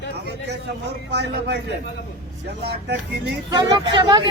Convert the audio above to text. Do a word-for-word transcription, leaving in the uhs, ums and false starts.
आमच्या समोर पाहिलं पाहिजे, ज्याला अटक केली. समक्ष.